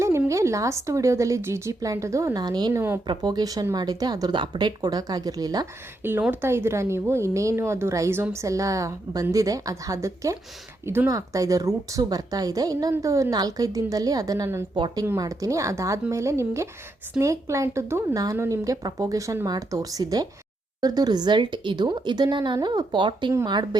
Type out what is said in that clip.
ನಿಮಗೆ ಲಾಸ್ಟ್ ವಿಡಿಯೋದಲ್ಲಿ ಜಿಜಿ ಪ್ಲ್ಯಾಂಟದು ನಾನೇನು ಪ್ರಪೋಗೇಷನ್ ಮಾಡಿದ್ದೆ, ಅದ್ರದ್ದು ಅಪ್ಡೇಟ್ ಕೊಡೋಕ್ಕಾಗಿರಲಿಲ್ಲ. ಇಲ್ಲಿ ನೋಡ್ತಾ ಇದ್ದೀರಾ ನೀವು, ಇನ್ನೇನು ಅದು ರೈಸೋಮ್ಸ್ ಎಲ್ಲ ಬಂದಿದೆ. ಅದಕ್ಕೆ ಇದೂ ಆಗ್ತಾ ಇದೆ, ರೂಟ್ಸು ಬರ್ತಾ ಇದೆ. ಇನ್ನೊಂದು 4-5 ದಿನದಲ್ಲಿ ಅದನ್ನು ನಾನು ಪಾಟಿಂಗ್ ಮಾಡ್ತೀನಿ. ಅದಾದಮೇಲೆ ನಿಮಗೆ ಸ್ನೇಕ್ ಪ್ಲ್ಯಾಂಟದ್ದು ನಾನು ನಿಮಗೆ ಪ್ರಪೋಗೇಷನ್ ಮಾಡಿ ತೋರಿಸಿದ್ದೆ. ಅದ್ರದ್ದು ರಿಸಲ್ಟ್ ಇದು. ಇದನ್ನು ನಾನು ಪಾಟಿಂಗ್ ಮಾಡಬೇಕು.